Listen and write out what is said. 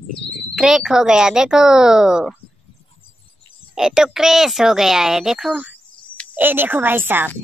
Crack हो गया। देखो ये तो क्रैश हो गया है। देखो ये देखो भाई साहब।